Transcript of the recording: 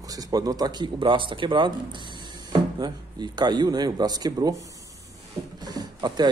Vocês podem notar que o braço está quebrado, né? E caiu, né? O braço quebrou. Até